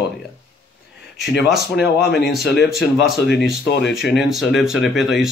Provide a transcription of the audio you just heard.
Cineva spunea: oamenii înțelepți învață din istorie, cei neînțelepți repetă.